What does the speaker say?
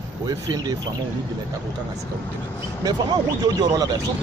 O ye fɛn de ye, faamaw ni gɛlɛya ka ko kan ka se ka u dɛmɛ, mais faamaw k'u jɔ u jɔyɔrɔ la dɛ.